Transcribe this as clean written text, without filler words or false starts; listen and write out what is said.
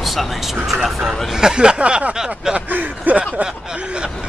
Sat next to a giraffe already.